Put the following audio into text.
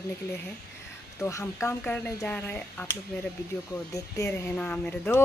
करने के लिए है। तो हम काम करने जा रहे हैं। आप लोग मेरे वीडियो को देखते रहना मेरे दोस्त।